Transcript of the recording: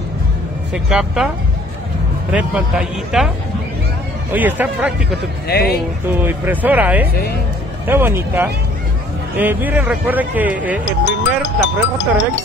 Se capta. Trae pantallita. Oye, está práctico tu impresora, ¿eh? Sí. Está bonita. Miren, recuerden que la primera fotografía que